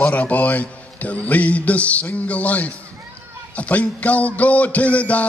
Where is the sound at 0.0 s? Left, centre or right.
Left.